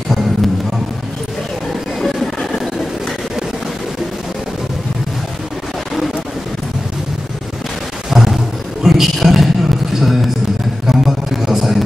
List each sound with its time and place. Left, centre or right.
2.0 s vehicle: centre
8.1 s roar: centre
8.8 s a sound: centre